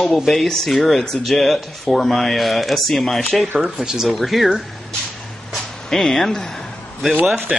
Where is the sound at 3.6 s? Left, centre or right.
Centre.